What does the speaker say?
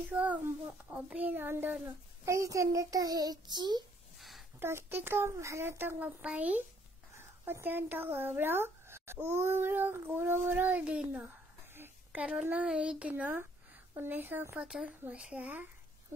ଅଭିନନ୍ଦନ। ଆଜି ଦିନଟା ହେଇଛି ପ୍ରତ୍ୟେକ ଭାରତଙ୍କ ପାଇଁ ଅତ୍ୟନ୍ତ ଗୌରବର ଦିନ, କାରଣ ଏହି ଦିନ 1950 ମସିହା।